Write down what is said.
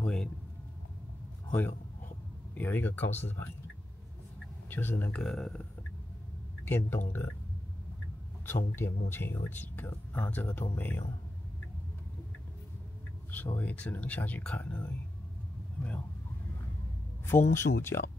会有一个告示牌，就是那个电动的充电，目前有几个啊？这个都没有，所以只能下去看而已。有没有？风速角。